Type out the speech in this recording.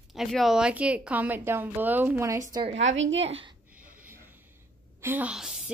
If y'all like it, comment down below when I start having it. And I'll see.